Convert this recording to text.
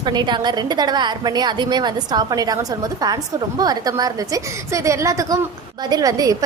பண்ணிட்டாங்க, 2 தடவை ஏர் பண்ணி அதையுமே வந்து ஸ்டாப் பண்ணிட்டாங்கன்னு சொல்லும்போது ஃபேன்ஸ்க்கு ரொம்ப வருத்தமாக இருந்துச்சு. ஸோ இது எல்லாத்துக்கும் பதில் வந்து இப்போ.